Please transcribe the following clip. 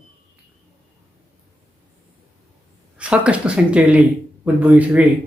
ಸಾಕಷ್ಟು ಸಂಖ್ಯೆಯಲ್ಲಿ ಉದ್ಭವಿಸಿವೆ.